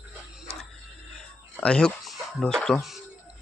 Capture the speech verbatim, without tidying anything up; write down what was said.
I hope दोस्तों।